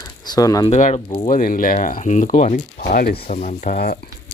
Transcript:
So నందుగాడు బువ్వ తినలే, అందుకు వానికి పాలు ఇస్తుందంట.